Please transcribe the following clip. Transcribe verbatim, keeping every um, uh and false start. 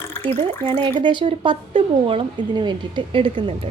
ഇത് ഞാൻ ഏകദേശം ഒരു പത്ത് പൂവോളം ഇതിന് വേണ്ടിയിട്ട് എടുക്കുന്നുണ്ട്.